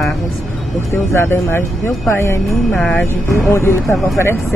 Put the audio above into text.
Barros por ter usado a imagem do meu pai, a minha imagem, onde ele estava oferecendo.